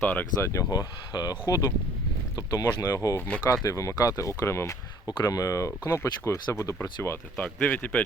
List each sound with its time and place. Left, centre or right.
0.0 s speech: left
0.4 s speech: left
0.7 s speech: left
3.2 s speech: centre
3.6 s speech: left
5.0 s speech: left
7.0 s speech: left
7.3 s speech: centre